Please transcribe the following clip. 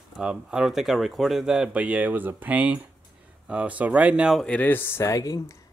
I don't think I recorded that, but yeah, it was a pain. So right now it is sagging.